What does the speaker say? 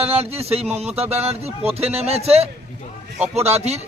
ব্যানার্জি, সেই মমতা ব্যানার্জি পথে নেমেছে অপরাধীর।